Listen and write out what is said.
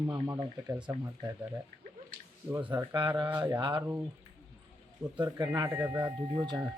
ಮಾಡುವಂಥ ಕೆಲಸ ಮಾಡ್ತಾಯಿದ್ದಾರೆ. ಇವಾಗ ಸರ್ಕಾರ ಯಾರು ಉತ್ತರ ಕರ್ನಾಟಕದ ದುಡಿಯೋ ಜನ.